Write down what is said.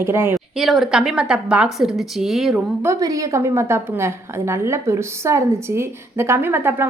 நினைக்கிறேன். இதில் ஒரு கம்பி மத்தாப்பு பாக்ஸ் இருந்துச்சு. ரொம்ப பெரிய கம்பி மத்தாப்புங்க, அது நல்லா பெருசாக இருந்துச்சு. இந்த கம்பி மத்தாப்புலாம்.